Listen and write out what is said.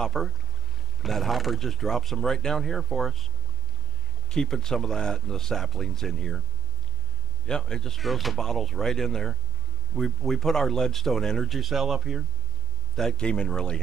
Hopper. And that hopper just drops them right down here for us. Keeping some of that and the saplings in here. Yeah, it just throws the bottles right in there. We put our leadstone energy cell up here. That came in really